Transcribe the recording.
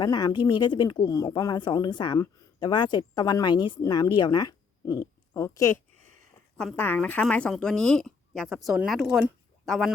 ละหนามที่มีก็จะเป็นกลุ่มออกประมาณ2 ถึง 3แต่ว่าเสร็จตะวันใหม่นี่หนามเดี่ยวนะ นี่โอเค ความต่างนะคะ ไม้สองตัวนี้อย่าสับสนนะทุกคนตะวัน